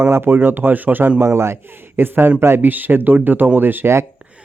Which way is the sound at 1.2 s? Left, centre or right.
Right.